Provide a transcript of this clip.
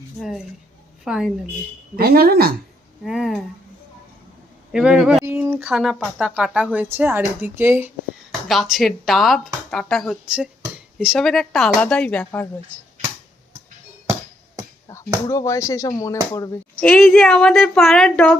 এই finally. Final না? হ্যাঁ, এবার তিনখানা পাতা কাটা হয়েছে, আর এদিকে গাছের ডাব কাটা হচ্ছে। এসবের একটা আলাদাই ব্যাপার রয়েছে। বুড়ো বয়সে এসব মনে পড়বে। এই যে আমাদের পাড়ার ডগ।